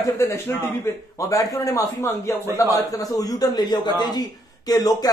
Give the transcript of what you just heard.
थे national TV पे, वहां बैठ के उन्होंने माफी मांगी है, मतलब आज तरह से यू टर्न ले लिया। वो कहते हैं जी कि लोग।